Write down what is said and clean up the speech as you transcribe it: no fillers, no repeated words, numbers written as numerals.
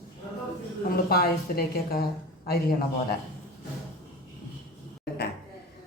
നമ്മൾ പായസത്തിലേക്കൊക്കെ അരിയണ പോലെ. കേട്ടാ.